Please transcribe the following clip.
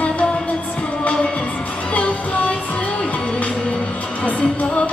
Never been spoken, they'll fly to you, crossing over.